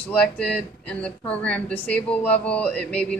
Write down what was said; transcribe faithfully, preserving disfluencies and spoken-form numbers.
Selected in the program disable level, it may be